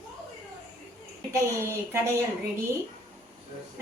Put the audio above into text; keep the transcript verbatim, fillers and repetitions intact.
கடையல் ready.